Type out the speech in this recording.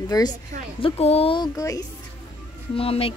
Verse. Look oh, guys. Mga may